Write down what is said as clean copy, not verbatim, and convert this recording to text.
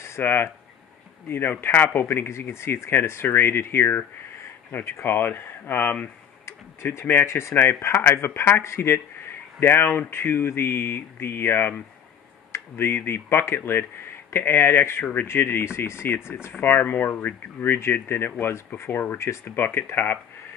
You know, top opening, because you can see it's kind of serrated here. I don't know what you call it. To match this, and I've epoxied it down to the bucket lid to add extra rigidity. So you see it's far more rigid than it was before with just the bucket top.